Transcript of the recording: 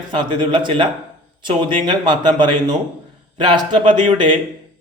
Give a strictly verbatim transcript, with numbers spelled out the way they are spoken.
സാധ്യതയുള്ള ചില ചോദ്യങ്ങൾ മാത്രം പറയുന്നു. രാഷ്ട്രപതിയുടെ